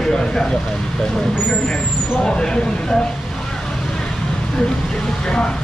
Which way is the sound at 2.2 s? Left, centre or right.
Centre.